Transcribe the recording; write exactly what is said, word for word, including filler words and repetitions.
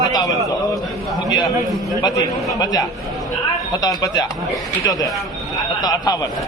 સત્તાવનસો પચીસ પચાસ સત્તાવન પચાસ પિચોતેર સત્તા અઠાવન.